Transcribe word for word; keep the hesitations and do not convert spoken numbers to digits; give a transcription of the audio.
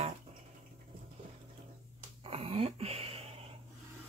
All right.